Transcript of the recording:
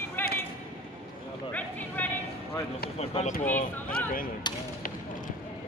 Ready. Red team ready. Måste fan kolla på Henrik Reiner.